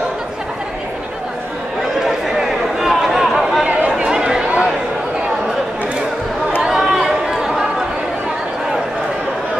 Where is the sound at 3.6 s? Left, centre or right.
Right.